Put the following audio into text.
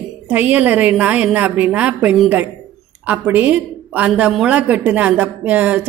தையலரைனா என்ன அப்படின்னா பெண்கள். அப்படி அந்த முளை கட்டின அந்த.